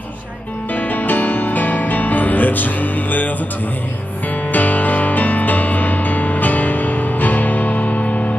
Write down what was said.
Legend never did.